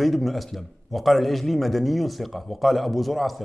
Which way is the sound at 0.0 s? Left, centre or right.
Centre.